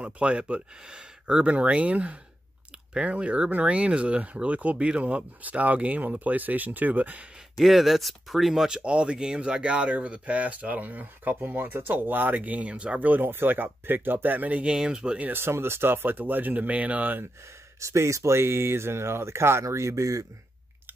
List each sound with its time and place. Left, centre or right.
0.0 s speech: right
7.5 s speech: centre
8.6 s speech: centre
15.3 s speech: right
17.7 s speech: right